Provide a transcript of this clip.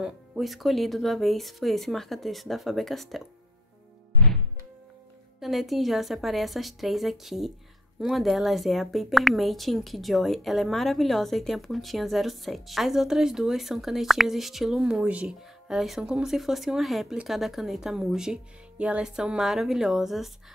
O escolhido da vez foi esse marca-texto da Faber-Castell. Caneta em gel, eu separei essas três aqui. Uma delas é a Papermate Ink Joy, ela é maravilhosa e tem a pontinha 07. As outras duas são canetinhas estilo Muji, elas são como se fosse uma réplica da caneta Muji e elas são maravilhosas.